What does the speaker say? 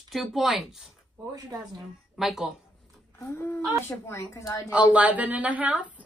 2 points. What was your dad's name? Michael. Oh. Extra point, because I did 11 and a half.